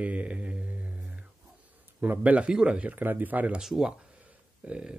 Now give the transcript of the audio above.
una bella figura, cercherà di fare la sua.